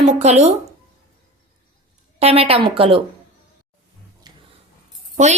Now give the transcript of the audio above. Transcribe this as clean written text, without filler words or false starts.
ముక్కలు, టమాటా ముక్కలు. పొయ్యి.